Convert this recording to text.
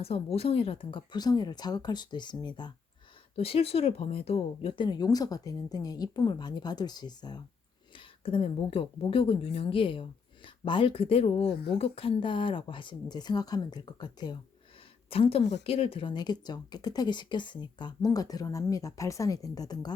모성애라든가 부성애를 자극할 수도 있습니다. 또 실수를 범해도 이때는 용서가 되는 등의 이쁨을 많이 받을 수 있어요. 그 다음에 목욕. 목욕은 유년기예요. 말 그대로 목욕한다라고 하시면 이제 생각하면 될 것 같아요. 장점과 끼를 드러내겠죠. 깨끗하게 씻겼으니까 뭔가 드러납니다. 발산이 된다든가.